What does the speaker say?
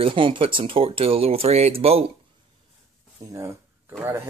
Really want to put some torque to a little 3/8 bolt, you know, go right ahead.